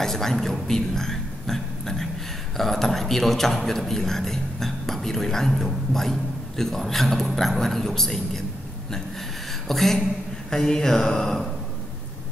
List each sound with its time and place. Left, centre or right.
0.0 s a man's voice: centre
9.7 s a man's voice: centre
10.5 s a sound: centre